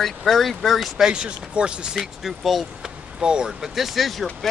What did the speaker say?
Very, very, very spacious. Of course, the seats do fold forward, but this is your